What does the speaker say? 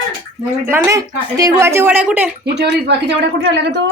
Mummy, तिळगुळाच्या वड्या कुठे? ही ठेवली. बाकीच्या वड्या कुठे ठेवल्या का तू?